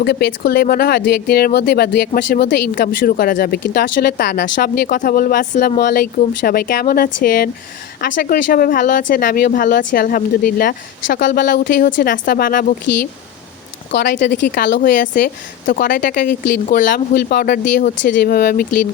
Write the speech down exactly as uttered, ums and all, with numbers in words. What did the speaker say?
Page খুললেই মনে হয় দুই একদিনের মধ্যে বা দুই এক মাসের মধ্যে ইনকাম শুরু করা যাবে, কিন্তু আসলে তা না। সব নিয়ে কথা বলবো। আসসালামু আলাইকুম, সবাই কেমন আছেন? আশা করি সবাই ভালো আছেন, আমিও ভালো আছি আলহামদুলিল্লাহ। সকালবেলা উঠেই হচ্ছে নাস্তা বানাবো কি, কড়াইটা দেখি কালো হয়ে আছে, তো কড়াইটাকে আগে ক্লিন করলাম। হুইল পাউডার দিয়ে হচ্ছে যেভাবে আমি ক্লিন।